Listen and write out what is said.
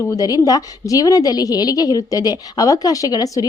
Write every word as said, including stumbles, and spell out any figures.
ಇರುವುದರಿಂದ ಜೀವನದಲ್ಲಿ ಏಳಿಗೆ ಇರುತ್ತದೆ. ಅವಕಾಶಗಳ ಸುರಿ.